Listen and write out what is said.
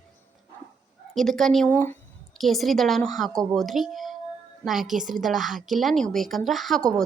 ಇದಕ್ಕೆ ನೀವು ಕೇಸರಿ ದಳನೂ ಹಾಕೋಬೋದು ರೀ. ನಾ ಕೇಸರಿ ದಳ ಹಾಕಿಲ್ಲ, ನೀವು ಬೇಕಂದ್ರೆ ಹಾಕೋಬೋದು.